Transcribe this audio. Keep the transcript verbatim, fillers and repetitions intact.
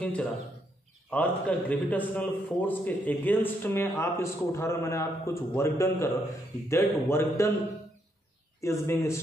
खींच रहा, अर्थ का ग्रेविटेशनल फोर्स के अगेंस्ट में आप इसको उठा रहे हो, माने आप कुछ वर्क डन कर रहे हो, that work done is being.